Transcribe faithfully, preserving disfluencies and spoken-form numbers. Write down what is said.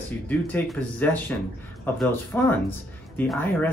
You do take possession of those funds, the I R S.